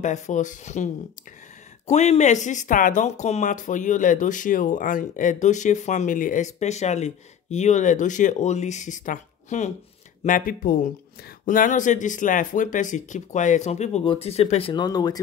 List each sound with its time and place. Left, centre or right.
0.0 s speech: left
1.9 s speech: left